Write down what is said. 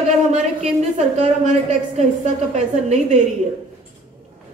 अगर हमारे केंद्र सरकार हमारे टैक्स का हिस्सा का पैसा नहीं दे रही है।